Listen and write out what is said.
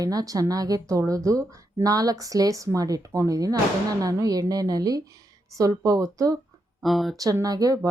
ಚೆನ್ನಾಗಿ ತೊಳೆದು 4 ಸ್ಲೇಸ್ ಮಾಡಿ ಇಟ್ಕೊಂಡಿದ್ದೀನಿ. ಅದನ್ನು ನಾನು ಎಣ್ಣೆಯಲ್ಲಿ ಸ್ವಲ್ಪ ಹೊತ್ತು ಚೆನ್ನಾಗಿ.